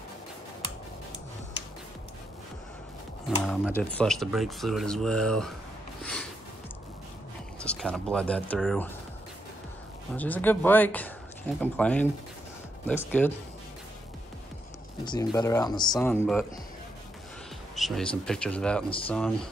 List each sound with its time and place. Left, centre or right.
3.3 s speech: centre
7.6 s speech: centre
10.1 s speech: centre
15.0 s speech: centre
17.7 s speech: centre